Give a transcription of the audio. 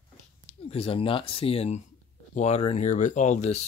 Because I'm not seeing water in here, but all this